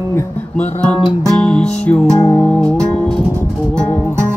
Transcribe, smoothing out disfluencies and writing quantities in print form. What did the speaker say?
Maraming bisyo.